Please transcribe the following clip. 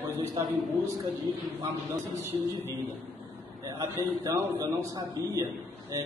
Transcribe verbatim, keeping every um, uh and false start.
Pois eu estava em busca de uma mudança de estilo de vida. É, até então eu não sabia é,